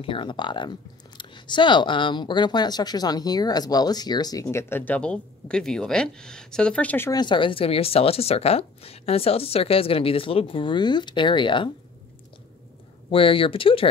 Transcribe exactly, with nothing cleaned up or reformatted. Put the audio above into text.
Here on the bottom. So um, we're gonna point out structures on here as well as here so you can get a double good view of it. So the first structure we're gonna start with is gonna be your sella turcica. And the sella turcica is gonna be this little grooved area where your pituitary